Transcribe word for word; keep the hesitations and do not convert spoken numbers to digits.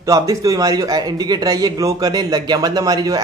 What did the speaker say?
तो आप देख सकते हो हमारी जो इंडिकेटर है ये ग्लो करने लग गया, मतलब हमारी जो।